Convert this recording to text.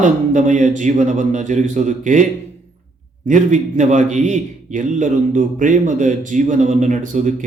ಆನಂದಮಯ ಜೀವನವನ್ನು ಜರುಗಿಸೋದಕ್ಕೆ, ನಿರ್ವಿಘ್ನವಾಗಿ ಎಲ್ಲರೊಂದು ಪ್ರೇಮದ ಜೀವನವನ್ನು ನಡೆಸೋದಕ್ಕೆ.